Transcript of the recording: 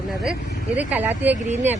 ഇത് കലാത്തിയ ഗ്രീനെ.